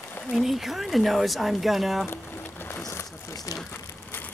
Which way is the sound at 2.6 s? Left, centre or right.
Left.